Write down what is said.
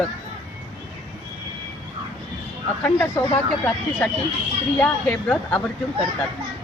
अखंड सौभाग्य प्राप्तीसाठी स्त्रिया हे व्रत आवर्जून करतात.